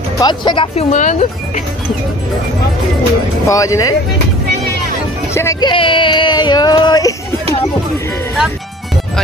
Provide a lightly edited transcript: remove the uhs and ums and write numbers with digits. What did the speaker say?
Pode chegar filmando? Pode, né? Cheguei! Oi!